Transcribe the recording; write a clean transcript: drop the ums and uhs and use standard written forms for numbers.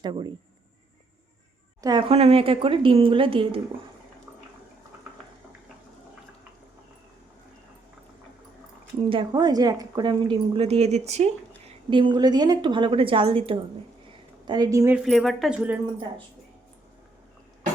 করি। তো এখন আমি এক এক করে ডিমগুলো দিয়ে দেবো। দেখো, এই যে এক এক করে আমি ডিমগুলো দিয়ে দিচ্ছি। ডিমগুলো দিয়ে না একটু ভালো করে জাল দিতে হবে, তাহলে ডিমের ফ্লেভারটা ঝোলের মধ্যে আসবে।